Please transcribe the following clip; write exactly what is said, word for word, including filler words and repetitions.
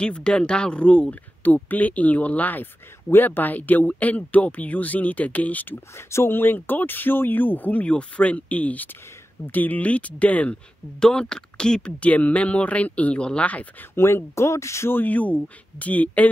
Give them that role to play in your life, whereby they will end up using it against you. So when God show you whom your friend is, delete them. Don't keep their memory in your life. When God show you the